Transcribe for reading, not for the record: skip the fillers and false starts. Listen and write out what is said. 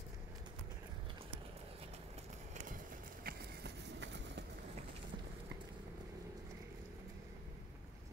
(no speech)